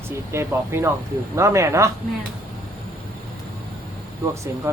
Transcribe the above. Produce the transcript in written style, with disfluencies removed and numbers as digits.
สิได้บอกพี่น้องถืกเนาะแม่เนาะ แม่น ลวกเส้นก่อน